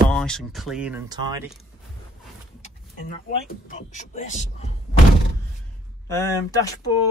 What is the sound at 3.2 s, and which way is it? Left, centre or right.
Speech, left.